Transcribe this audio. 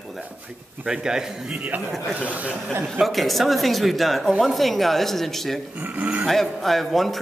That, right guy? Yeah. Okay, some of the things we've done. Oh, one thing, this is interesting. I have one.